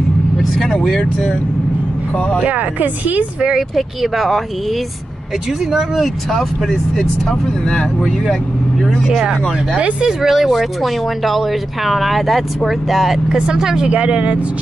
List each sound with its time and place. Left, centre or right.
0.4 s vehicle: centre
2.1 s speech: left
2.4 s speech: right
3.7 s speech: centre
5.7 s speech: centre
6.3 s speech: centre
7.2 s speech: centre
9.8 s speech: right
10.0 s speech: centre
13.3 s speech: centre
13.8 s speech: right